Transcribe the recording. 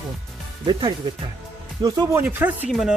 메탈이죠, 메탈. 요 서브원이 플라스틱이면은.